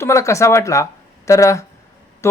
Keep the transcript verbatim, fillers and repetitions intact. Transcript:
तुम्हाला कसा वाटला तर?